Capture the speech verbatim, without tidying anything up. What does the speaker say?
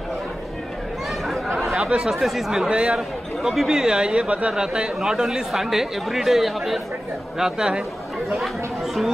यहाँ पे सस्ते चीज़ मिलते हैं यार। कभी भी ये बाजार रहता है, not only Sunday, every day यहाँ पे रहता है। शूज।